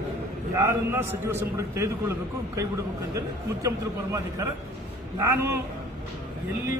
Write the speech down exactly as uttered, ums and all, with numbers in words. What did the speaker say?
ಯಾರನ್ನ ಸಚಿವ ಸಂಪುಟಕ್ಕೆ ತೆಗೆದುಕೊಳ್ಳಬೇಕು, ಕೈ ಬಿಡಬೇಕು ಅಂತೇಳಿ ಮುಖ್ಯಮಂತ್ರಿ ಪರಮಾಧಿಕಾರ. ನಾನು ಎಲ್ಲಿ.